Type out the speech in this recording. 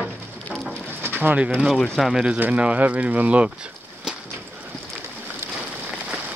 I don't even know what time it is right now. I haven't even looked.